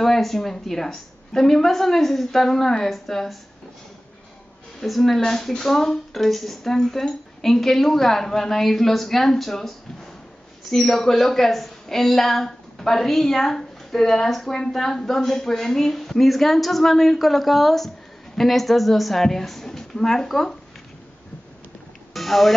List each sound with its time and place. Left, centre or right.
0.0 s a woman's voice: centre
4.7 s a woman's voice: centre
22.1 s a sound: centre